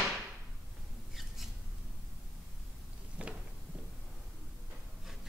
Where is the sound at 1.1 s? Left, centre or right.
Centre.